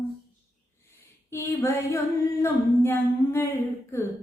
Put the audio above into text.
ഇവയൊന്നും ഞങ്ങൾക്ക്.